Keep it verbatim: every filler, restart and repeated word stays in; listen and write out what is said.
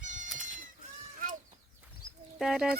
तर.